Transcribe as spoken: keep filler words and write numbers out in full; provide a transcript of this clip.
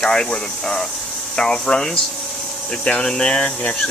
Guide where the uh, valve runs. They're down in there. You can actually